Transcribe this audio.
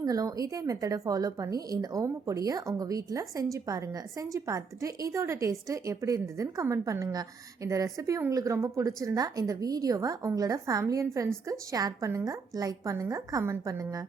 நீங்களும் இதே மெத்தடை ஃபாலோ பண்ணி இந்த ஓம பொடியை உங்கள் வீட்டில் செஞ்சு பாருங்கள். செஞ்சு பார்த்துட்டு இதோட டேஸ்ட்டு எப்படி இருந்ததுன்னு கமெண்ட் பண்ணுங்கள். இந்த ரெசிபி உங்களுக்கு ரொம்ப பிடிச்சிருந்தா இந்த வீடியோவை உங்களோட ஃபேமிலி அண்ட் ஃப்ரெண்ட்ஸ்க்கு ஷேர் பண்ணுங்கள், லைக் பண்ணுங்கள், கமெண்ட் பண்ணுங்கள்.